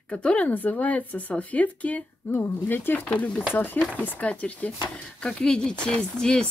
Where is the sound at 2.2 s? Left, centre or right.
Left.